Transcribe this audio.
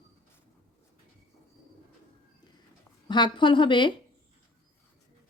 ভাগফল হবে।